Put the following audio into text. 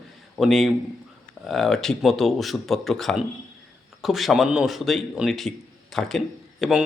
উনি ঠিকমতো ওষুধপত্র খান, খুব সামান্য ওষুধেই উনি ঠিক থাকেন এবং।